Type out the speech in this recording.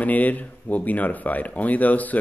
Nominated will be notified. Only those who